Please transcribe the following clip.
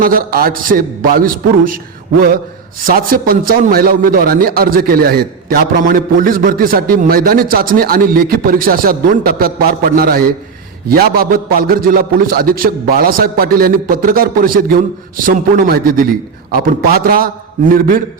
2822 पुरुष व 755 महिला उमेदवारांनी अर्ज केले आहेत. त्याप्रमाणे पोलीस भरतीसाठी मैदानी चाचणी आणि लेखी परीक्षा अशा दोन टप्प्यात पार पडणार आहे. याबाबत पालघर जिल्हा पोलीस अधीक्षक बाळासाहेब पाटील यांनी पत्रकार परिषद घेऊन संपूर्ण माहिती दिली. आपण पाहत रहा निर्भीड.